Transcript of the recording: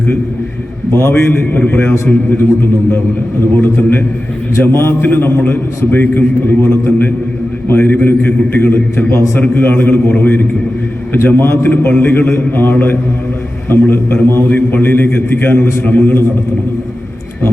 ഭാവിയിൽ ഒരു പ്രയാസവും ബുദ്ധിമുട്ടൊന്നും ഉണ്ടാവില്ല. അതുപോലെ തന്നെ ജമാഅത്തിന് നമ്മൾ സുബൈക്കും അതുപോലെ തന്നെ മഗ്‌രിബിനൊക്കെ കുട്ടികൾ ചിലപ്പോൾ അസർക്ക് ആളുകൾ കുറവായിരിക്കും. അപ്പോൾ ജമാഅത്തിന് പള്ളികൾ ആളെ നമ്മൾ പരമാവധി പള്ളിയിലേക്ക് എത്തിക്കാനുള്ള ശ്രമങ്ങൾ നടത്തണം.